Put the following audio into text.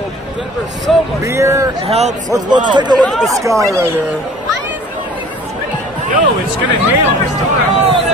Denver's so much. Beer helps. Let's take a look at the sky right here. Yo, it's gonna hail.